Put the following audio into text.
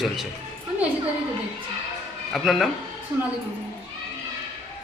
চলছে। আমি এসে দাঁড়িয়ে তো দেখছি। আপনার নাম? সোনালী মজুমদার।